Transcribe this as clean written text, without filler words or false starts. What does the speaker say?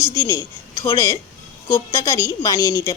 দিনে থোড়ের কোপ্তাকারি বানিয়ে নিতে।